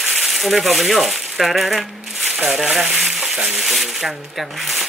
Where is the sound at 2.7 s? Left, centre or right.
Centre.